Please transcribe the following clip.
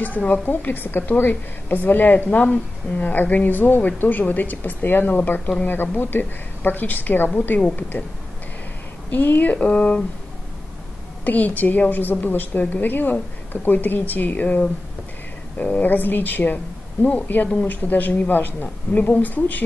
Общественного комплекса, который позволяет нам организовывать тоже вот эти постоянно лабораторные работы, практические работы и опыты. И третье, я уже забыла, что я говорила, какое третье различие. Ну, я думаю, что даже не важно. В любом случае,